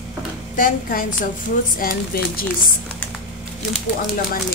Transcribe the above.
10 kinds of fruits and veggies. Yun po ang laman.